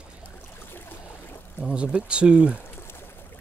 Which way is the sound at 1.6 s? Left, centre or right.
Right.